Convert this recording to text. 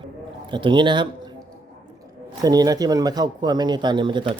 แต่ตรงนี้นะครับ เส้นนี้นะที่มันมาเข้าขั้วแมกนีตอนเนี่ยมันจะตัด